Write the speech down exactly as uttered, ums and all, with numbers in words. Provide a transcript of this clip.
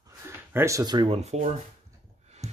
All right, so three one four.